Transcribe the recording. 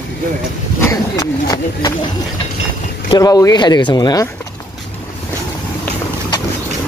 तेरो बाबु के खाइदिएको छ मलाई?